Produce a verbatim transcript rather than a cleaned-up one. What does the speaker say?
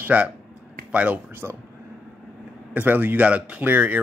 Shot, fight over. So especially you got a clear area.